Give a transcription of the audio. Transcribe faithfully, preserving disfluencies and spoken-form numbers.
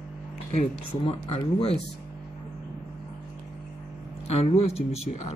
Est format à l'ouest, à l'ouest de monsieur.